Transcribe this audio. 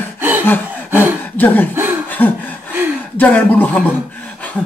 Jangan, jangan bunuh hamba.